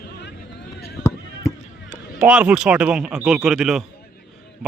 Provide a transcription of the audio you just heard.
Powerful shot এবং গোল করে দিল।